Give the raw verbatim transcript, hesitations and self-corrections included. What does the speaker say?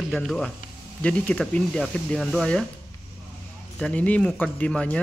Dan doa. Jadi kitab ini diakhiri dengan doa ya. Dan ini mukaddimahnya.